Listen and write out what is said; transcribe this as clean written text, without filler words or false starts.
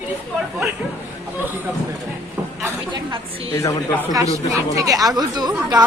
আমি এটা খাচ্ছি। এই যে আমার দর্শকদের উদ্দেশ্যে কাশ্মীর থেকে আগত।